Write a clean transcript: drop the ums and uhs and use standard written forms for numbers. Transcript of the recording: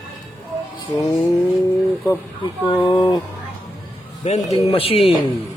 Yung Kopiko vending machine.